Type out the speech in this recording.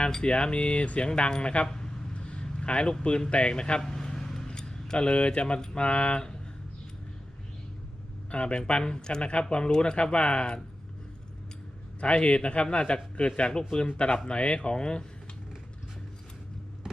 ารเสียมีเสียงดังนะครับ ขายลูกปืนแตกนะครับ ก็เลยจะมา แบ่งปันกันนะครับ ความรู้นะครับว่า สาเหตุนะครับ น่าจะเกิดจากลูกปืนตลับไหนของ